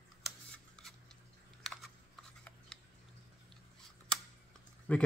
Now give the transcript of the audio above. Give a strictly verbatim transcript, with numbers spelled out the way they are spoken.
We